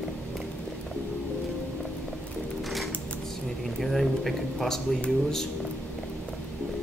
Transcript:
See anything in here that I could possibly use?